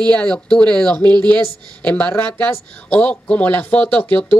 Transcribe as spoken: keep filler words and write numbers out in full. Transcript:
Día de octubre de dos mil diez en Barracas, o como las fotos que obtuvo.